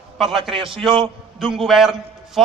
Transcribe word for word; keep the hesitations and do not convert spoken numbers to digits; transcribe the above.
Per la creació d'un govern fort.